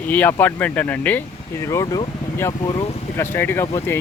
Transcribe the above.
ఈ అపార్ట్మెంట్ అనండి. ఇది రోడ్డు ఇంజాపూరు ఇట్లా స్ట్రైట్గా పోతే.